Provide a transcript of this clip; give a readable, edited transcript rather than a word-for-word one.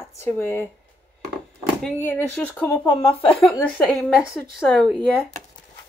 To her thingy, and it's just come up on my phone the same message, so yeah.